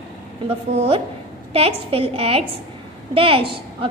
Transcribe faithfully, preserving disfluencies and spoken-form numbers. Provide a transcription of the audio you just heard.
Number four, text fill adds dash.